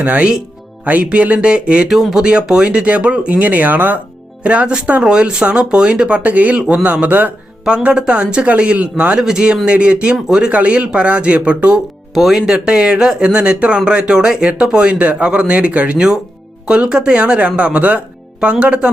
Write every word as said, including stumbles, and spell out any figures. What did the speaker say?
ആയി. I P എല്ലിന്റെ ഏറ്റവും പുതിയ പോയിന്റ് ടേബിൾ ഇങ്ങനെയാണ്. രാജസ്ഥാൻ റോയൽസ് ആണ് പോയിന്റ് പട്ടികയിൽ ഒന്നാമത്. പങ്കെടുത്ത അഞ്ച് കളിയിൽ നാല് വിജയം നേടിയ ടീം ഒരു കളിയിൽ പരാജയപ്പെട്ടു. പോയിന്റ് എട്ട് ഏഴ് എന്ന നെറ്റ് റൺ റേറ്റോടെ എട്ട് പോയിന്റ് അവർ നേടിക്കഴിഞ്ഞു. കൊൽക്കത്തയാണ് രണ്ടാമത്. പങ്കെടുത്ത.